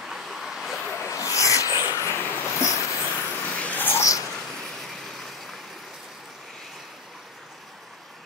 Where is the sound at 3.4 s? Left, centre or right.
Left.